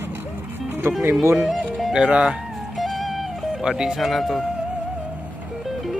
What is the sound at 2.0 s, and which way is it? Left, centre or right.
Speech, right.